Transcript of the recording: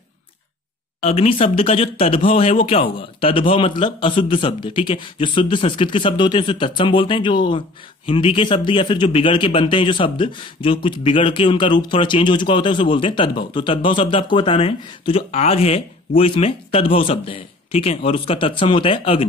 अग्नि शब्द का जो तद्भव है वो क्या होगा? तद्भव मतलब अशुद्ध शब्द, ठीक है। जो शुद्ध संस्कृत के शब्द होते हैं उसे तत्सम बोलते हैं, जो हिंदी के शब्द या फिर जो बिगड़ के बनते हैं, जो शब्द जो कुछ बिगड़ के उनका रूप थोड़ा चेंज हो चुका होता है उसे बोलते हैं तद्भव। तो तद्भव शब्द आपको बताना है। तो जो आग है वो इसमें तद्भव शब्द है, ठीक है, और उसका तत्सम होता है अग्नि।